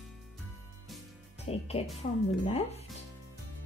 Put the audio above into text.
Take it from the left.